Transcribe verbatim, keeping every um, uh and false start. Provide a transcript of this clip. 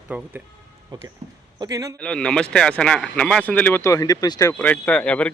ಹೋಗುತ್ತೆ. Okay okay ಇನ್ನೊಂದು. Hello, ನಮಸ್ತೆ ಹಾಸನ. ನಮ್ಮ ಹಾಸನದಲ್ಲಿ ಇವತ್ತು ಇಂಡಿಪೆಂಡೆನ್ಸ್ ಡೇ ಪ್ರಯುಕ್ತ ಎವರ್.